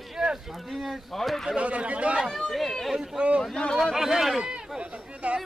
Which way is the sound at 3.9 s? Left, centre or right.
Centre.